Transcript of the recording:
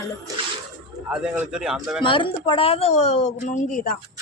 நல்லது. அது எங்களுக்கு தெரியும். அந்த வெங்காயம் மருந்து போடாத நொங்கு இதான்.